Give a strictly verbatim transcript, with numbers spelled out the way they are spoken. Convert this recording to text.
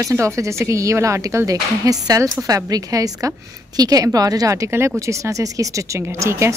Percent of है। जैसे कि ये वाला आर्टिकल देख रहे हैं, सेल्फ फैब्रिक है इसका, ठीक है, एम्ब्रॉयडर्ड आर्टिकल है, कुछ इस तरह से इसकी स्टिचिंग है, ठीक है।